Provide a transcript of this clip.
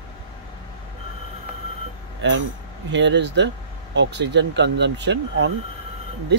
And here is the oxygen consumption on the